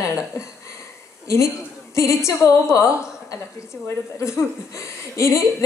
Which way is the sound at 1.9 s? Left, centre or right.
Left.